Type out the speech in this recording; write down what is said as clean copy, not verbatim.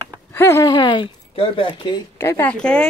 Hey. Go Becky. Go Becky.